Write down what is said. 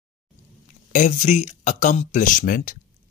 Every accomplishment.